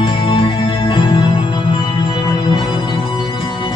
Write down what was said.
(no speech)